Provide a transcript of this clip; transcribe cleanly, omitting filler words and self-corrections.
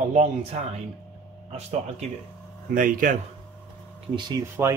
A long time. I just thought I'd give it, and there you go. Can you see the flame?